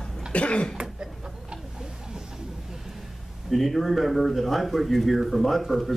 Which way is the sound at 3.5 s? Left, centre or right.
Centre.